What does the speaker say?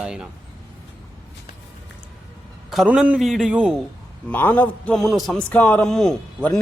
ఆయన. కరుణన్ వీడియు మానవత్వమును సంస్కారము.